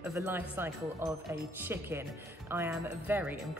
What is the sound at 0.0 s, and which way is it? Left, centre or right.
A woman's voice, centre.